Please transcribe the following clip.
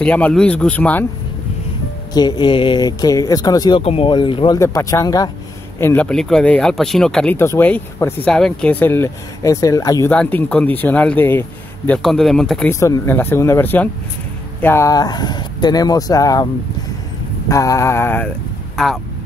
Se llama Luis Guzmán, que es conocido como el rol de Pachanga en la película de Al Pacino, Carlito's Way, por si saben que es el ayudante incondicional del Conde de Montecristo en la segunda versión. Tenemos a